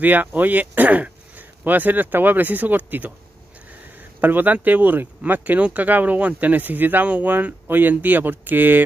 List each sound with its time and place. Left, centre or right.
0.0 s speech: right
4.2 s speech: right